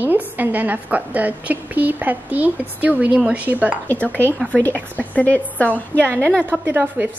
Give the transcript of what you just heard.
And then I've got the chickpea patty. It's still really mushy, but it's okay. I've already expected it. So yeah, and then I topped it off with